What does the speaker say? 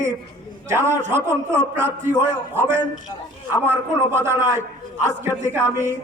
যারা স্বতন্ত্র প্রার্থী হবেন আমার কোনো বাধা নাই। আজকের থেকে আমি।